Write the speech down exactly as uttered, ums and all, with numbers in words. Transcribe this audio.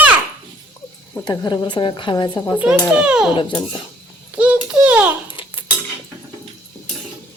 आता घरभर सगळं खाव्याचा वास यायला लागला गुलाबजामचा.